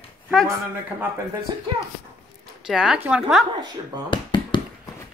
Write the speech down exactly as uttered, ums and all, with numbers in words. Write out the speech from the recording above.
You want him to come up and visit you? Jack, you wanna come up? Cross your bum.